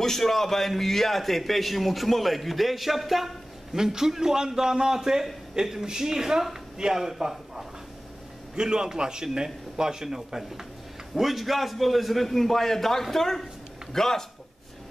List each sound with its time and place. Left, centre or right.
0.0 s a man's voice: centre
3.7 s a man's voice: centre